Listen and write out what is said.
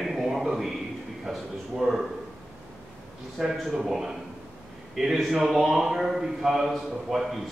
More believed because of his word. He said to the woman, "It is no longer because of what you